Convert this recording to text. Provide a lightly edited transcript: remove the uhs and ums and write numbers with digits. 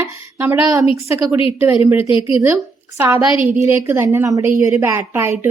നമ്മുടെ മിക്സൊക്കെ കൂടി ഇട്ട് വരുമ്പോഴത്തേക്ക് ഇത് സാധാ രീതിയിലേക്ക് തന്നെ നമ്മുടെ ഈ ഒരു ബാറ്ററായിട്ട്.